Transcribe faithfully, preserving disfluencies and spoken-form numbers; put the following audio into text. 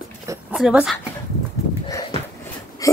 चल बसा.